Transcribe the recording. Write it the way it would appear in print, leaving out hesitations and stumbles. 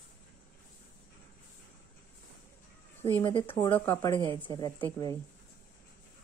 सुईमध्ये थोडं कापड घ्यायचं आहे प्रत्येक वेळी.